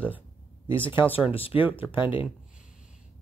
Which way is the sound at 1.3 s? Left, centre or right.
Left.